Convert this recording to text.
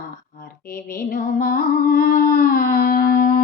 ఆర్తి వినుమా.